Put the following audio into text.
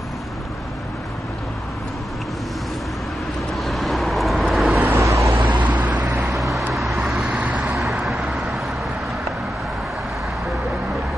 (no speech)